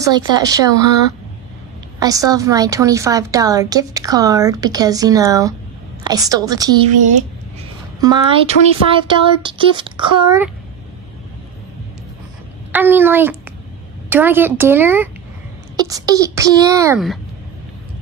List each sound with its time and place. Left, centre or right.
0.0 s a woman's voice: centre
2.0 s a woman's voice: centre
7.0 s a woman's voice: right
12.7 s a woman's voice: centre